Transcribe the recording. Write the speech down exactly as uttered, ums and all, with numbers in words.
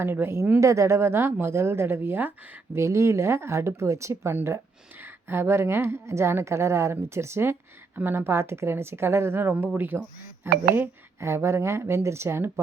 பண்ணிவிடுவேன். இந்த தடவை தான் முதல் தடவையாக வெளியில் அடுப்பு வச்சு பண்ணுறேன். பாருங்க, ஜானு கலர ஆரம்பிச்சிருச்சு. அம்மா நான் பார்த்துக்கிறேன்னுச்சு. கலருனா ரொம்ப பிடிக்கும். அப்படியே பாருங்க, வெந்துருச்சான்னு.